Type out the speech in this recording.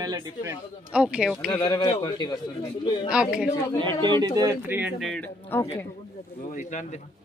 Different. Okay. ಬೇರೆ ಬೇರೆ quality వస్తుంది. ఓకే. ಇದೆ 300. ఓకే. ఇట్లాంటి.